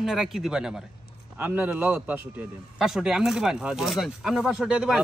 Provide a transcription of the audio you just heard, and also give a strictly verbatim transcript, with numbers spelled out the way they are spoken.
আপনারা কি দিবেন আমারে? আপনারা লগত পাঁচশো টাকা দেন। পাঁচশো টাকা আপনি দিবেন? হ্যাঁ। আপনি পাঁচশো টাকা দিবেন।